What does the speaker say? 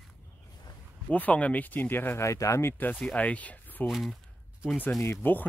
Anfangen möcht ich in der Reih damit, dass ich euch von unsere Wochen